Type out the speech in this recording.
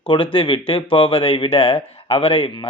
கொடுத்துவிட்டு போவதை விட அவரை.